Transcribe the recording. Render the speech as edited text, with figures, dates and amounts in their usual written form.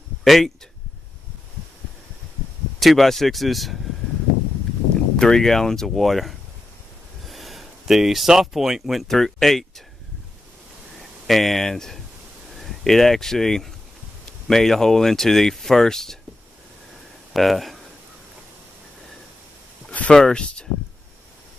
8 2x6s and 3 gallons of water. The soft point went through 8, and it actually made a hole into the first.